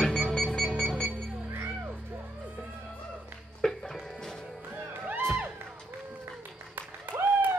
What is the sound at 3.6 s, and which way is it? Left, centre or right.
Music, centre.